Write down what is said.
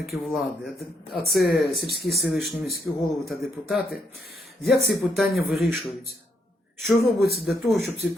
Влади, а це сільські, селищні, міські голови та депутати, як ці питання вирішуються? Що робиться для того, щоб ці